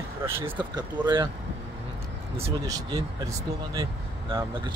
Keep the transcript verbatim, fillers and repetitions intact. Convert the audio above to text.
Рашистов, которые на сегодняшний день арестованы на многочисленных.